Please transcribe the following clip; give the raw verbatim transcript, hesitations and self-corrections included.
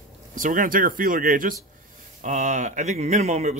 So we're gonna take our feeler gauges. Uh, I think minimum it was.